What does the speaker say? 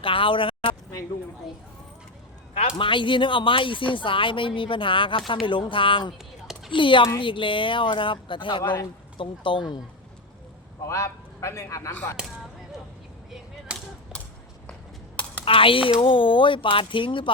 กาวนะครับ แม่งดุ้งกู ครับ มาอีกทีนึงเอามาอีกซีซ้ายไม่มีปัญหาครับถ้าไม่หลงทาง เหลี่ยมอีกแล้วนะครับ กระแทกลงตรง บอกว่าแป๊บนึงอาบน้ำก่อน ๆไอโอ้ยปาดทิ้งหรือเปล่า